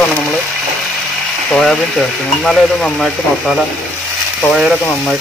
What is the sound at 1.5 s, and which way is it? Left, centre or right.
Speech, centre.